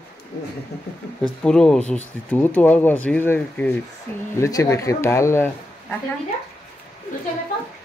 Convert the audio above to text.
Es puro sustituto o algo así, de que leche vegetal. Ajá.